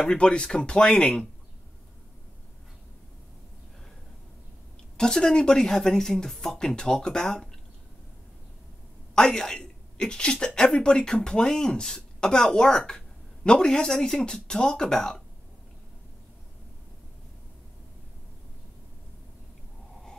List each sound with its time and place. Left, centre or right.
0.0 s speech: centre
4.9 s speech: centre
9.1 s a woman's voice: centre